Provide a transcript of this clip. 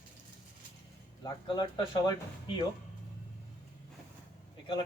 Black কালারটা সবার প্রিয়, এই কালার।